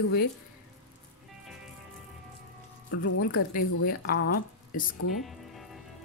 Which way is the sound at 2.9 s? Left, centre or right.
Left.